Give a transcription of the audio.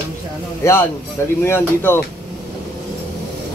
Ayan, dali mo yan dito.